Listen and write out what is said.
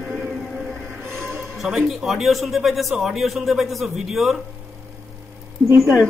সবাই কি অডিও শুনতে পাইতেছো? অডিও শুনতে পাইতেছো ভিডিওর? জি স্যার।